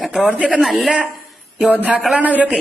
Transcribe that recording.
ചക്രവർത്തിയൊക്കെ നല്ല യോദ്ധാക്കളാണ് അവരൊക്കെ.